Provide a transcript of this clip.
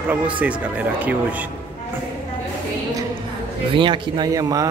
Pra vocês, galera, aqui hoje. Vim aqui na Yamaha.